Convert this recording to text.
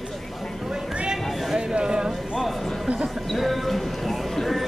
I know. 1, 2, 3.